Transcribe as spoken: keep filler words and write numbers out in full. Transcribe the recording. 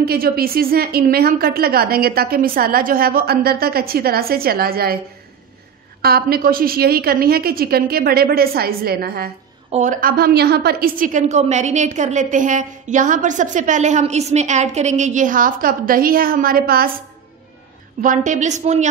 के जो पीसेस हैं इनमें हम कट लगा देंगे ताकि मसाला जो है वो अंदर तक अच्छी तरह से चला जाए। आपने कोशिश यही करनी है कि चिकन के बड़े बड़े साइज लेना है। और अब हम यहाँ पर इस चिकन को मैरिनेट कर लेते हैं। यहाँ पर सबसे पहले हम इसमें ऐड करेंगे, ये हाफ कप दही है हमारे पास, one table spoon.